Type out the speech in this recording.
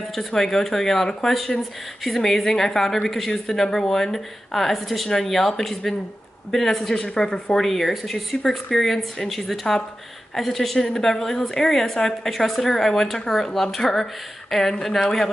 That's just who I go to. I get a lot of questions. She's amazing. I found her because she was the #1 esthetician on Yelp, and she's been an esthetician for over 40 years. So she's super experienced, and she's the top esthetician in the Beverly Hills area. So I trusted her, I went to her, loved her, and now we have